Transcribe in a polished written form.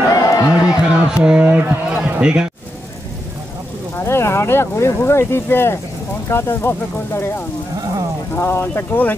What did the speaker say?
ᱟᱹᱰᱤ ᱠᱷᱟᱨᱟᱯ ᱥᱚᱴ। अरे हाड़े गोली भुगा इदी पे उनका तो बस गोल दड़े। हां तो गोल।